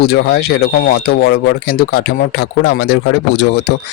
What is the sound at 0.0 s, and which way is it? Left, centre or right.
Speech, left.